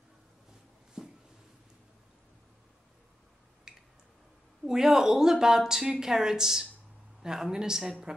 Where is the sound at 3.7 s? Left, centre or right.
Centre.